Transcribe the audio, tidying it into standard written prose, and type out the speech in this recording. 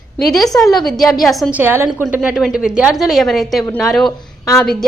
విదేశాల్లో విద్యాభ్యాసం చేయాలనుకుంటున్నటువంటి విద్యార్థులు ఎవరైతే ఉన్నారో ఆ